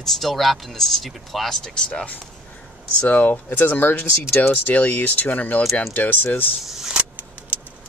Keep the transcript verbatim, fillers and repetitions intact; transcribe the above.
It's still wrapped in this stupid plastic stuff. So it says emergency dose, daily use, two hundred milligram doses.